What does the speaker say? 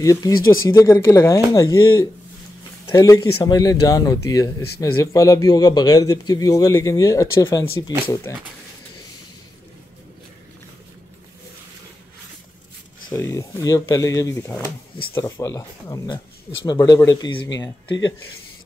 ये पीस जो सीधे करके लगाए हैं ना, ये थैले की समझ लें जान होती है। इसमें ज़िप वाला भी होगा, बग़ैर ज़िप के भी होगा, लेकिन ये अच्छे फैंसी पीस होते हैं। सही है। ये पहले ये भी दिखा रहा हूँ, इस तरफ वाला हमने, इसमें बड़े बड़े पीस भी हैं, ठीक है।